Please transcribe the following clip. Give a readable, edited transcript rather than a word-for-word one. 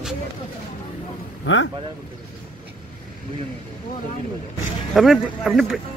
হ্যাঁ। আপনি।